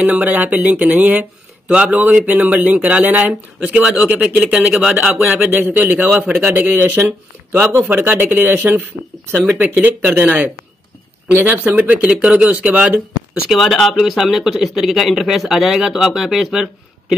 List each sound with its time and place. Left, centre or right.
0.0 s speech: right
5.5 s a man's voice: right
7.8 s a man's voice: right
13.5 s speech: centre